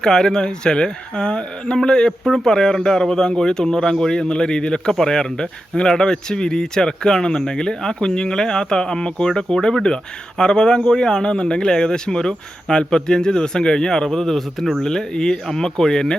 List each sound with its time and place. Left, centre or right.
0.0 s speech: centre
2.2 s speech: centre
14.8 s speech: centre